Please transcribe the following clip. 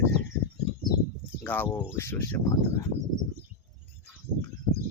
ગાવો વિશ્વસ્ય માતરઃ.